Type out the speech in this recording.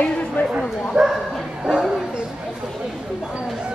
You just waiting to walk.